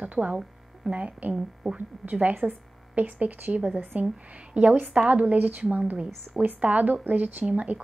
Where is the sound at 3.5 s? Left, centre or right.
Right.